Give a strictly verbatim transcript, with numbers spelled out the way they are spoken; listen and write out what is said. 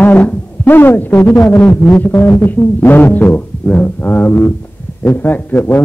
Um, when you were at school, did you have any musical ambitions? None at all, no. Um, in fact, at one